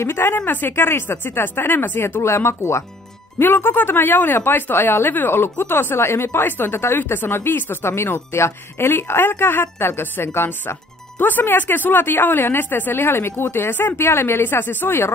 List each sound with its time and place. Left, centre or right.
0.0 s a woman's voice: left
3.3 s a woman's voice: left